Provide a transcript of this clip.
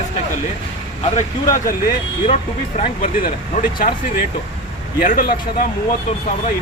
ಅಲ್ಲಿ. ಆದರೆ ಕ್ಯೂರಾಜಲ್ಲಿ ಇರೋ to be frank ಬರ್ದಿದ್ದಾರೆ ನೋಡಿ. ಚಾರ್ಸಿ ರೇಟು 2,31,000.